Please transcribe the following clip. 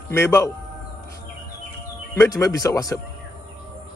Meba o. Mɛtumi abisa w'asɛm.